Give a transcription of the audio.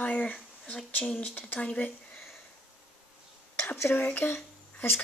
Has like changed a tiny bit. Captain America has